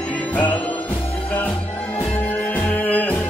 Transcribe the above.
Kalk.